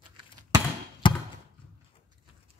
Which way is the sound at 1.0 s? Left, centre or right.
Centre.